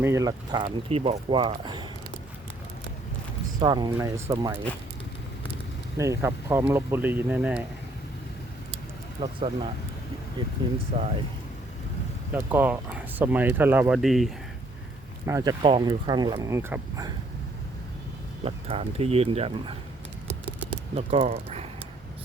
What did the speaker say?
มีหลักฐานที่บอกว่า สร้างในสมัย นี่ครับคอมลพบุรีแน่ๆ ลักษณะอิฐหินทราย แล้วก็สมัยธราวดี น่าจะกองอยู่ข้างหลังครับ หลักฐานที่ยืนยัน แล้วก็